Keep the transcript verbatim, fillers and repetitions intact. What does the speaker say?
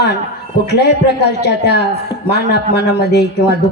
कुठल्याही प्रकारच्या त्या मान अपमानामध्ये किंवा दुःख.